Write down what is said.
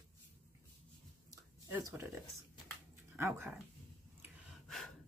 It's what it is. Okay.